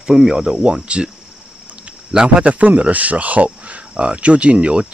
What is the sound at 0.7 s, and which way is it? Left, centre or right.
Speech, right.